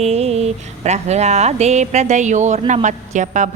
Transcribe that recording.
ప్రహ్లాదే ప్రదయోర్నమత్యప.